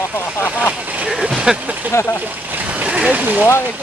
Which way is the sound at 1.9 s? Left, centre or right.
Left.